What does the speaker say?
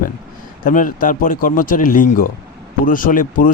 তারপরে কর্মচারীর লিঙ্গ, পুরুষ হলে পুরুষ।